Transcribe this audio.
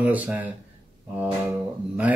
हैं और नए।